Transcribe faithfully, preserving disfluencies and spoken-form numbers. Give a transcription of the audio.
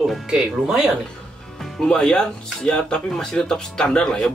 Oke, lumayan nih. Lumayan ya, tapi masih tetap standar lah ya.